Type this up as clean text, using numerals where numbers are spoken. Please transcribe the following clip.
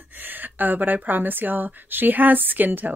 But I promise y'all, she has skin tone.